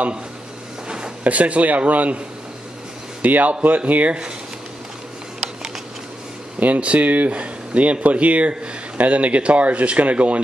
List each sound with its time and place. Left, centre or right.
0.8 s a sound: right
1.2 s speech: right
6.6 s speech: right